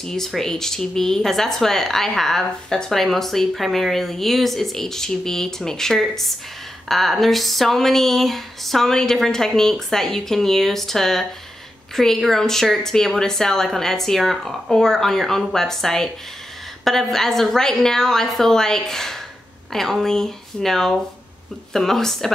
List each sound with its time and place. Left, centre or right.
0.0 s speech: centre